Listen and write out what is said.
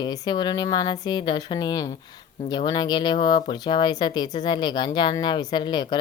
ऐसे बोलून मानसी दर्शनी घेऊन गेले हो. पुढच्या वारीस तेच झाले. गांजा आणण्या विसरले.